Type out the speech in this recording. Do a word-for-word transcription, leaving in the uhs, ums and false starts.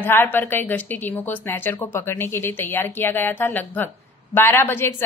आधार पर कई गश्ती टीमों को स्नैचर को पकड़ने के लिए तैयार किया गया था। लगभग बारह बजे एक।